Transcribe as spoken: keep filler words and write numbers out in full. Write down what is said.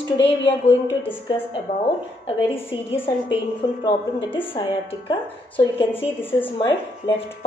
Today we are going to discuss about a very serious and painful problem, that is sciatica. So you can see this is my left